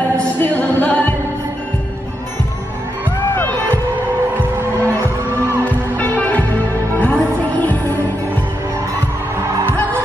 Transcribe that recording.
I'm still alive. I was a healer. I was